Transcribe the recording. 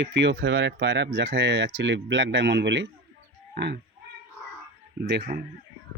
প্রিয় ফেভারিট পায়রা, যাকে actually black diamond বলি। হ্যাঁ, দেখুন।